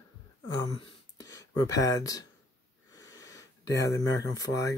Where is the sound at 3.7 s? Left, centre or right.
Centre.